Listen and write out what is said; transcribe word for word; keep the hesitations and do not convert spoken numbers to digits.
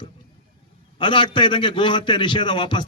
ಅದಾಗ್ತಾ ಇದ್ದಂಗೆ ಗೋಹತ್ಯೆ ನಿಷೇಧ ವಾಪಸ್.